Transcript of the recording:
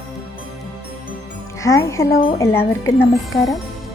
Hi, hello, എല്ലാവർക്കും നമസ്കാരം.